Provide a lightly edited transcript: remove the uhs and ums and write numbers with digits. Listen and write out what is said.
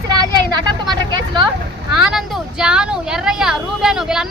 రాజీ అయింది. Attempt murder కేసులో ఆనంద్, జాను, ఎర్రయ్య, రూబేను వీళ్ళందరూ.